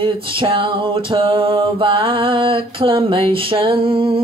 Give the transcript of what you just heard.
Shout of acclamation.